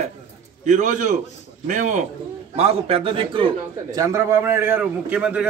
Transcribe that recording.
ఈరోజు మేము మాకు పెద్ద దిక్కు చంద్రబాబు నాయుడు గారు ముఖ్యమంత్రి.